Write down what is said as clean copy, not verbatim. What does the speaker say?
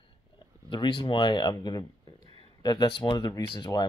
The reason why I'm gonna that's one of the reasons why.